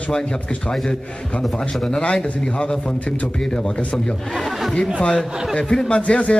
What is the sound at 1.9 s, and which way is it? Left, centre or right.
Speech, left.